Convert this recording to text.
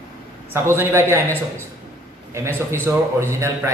Suppose যেনিবা এতিয়া MS Office, MS অফিচৰ অৰিজিনেল প্ৰাইচ।